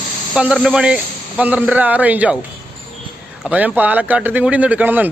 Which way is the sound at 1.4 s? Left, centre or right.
Right.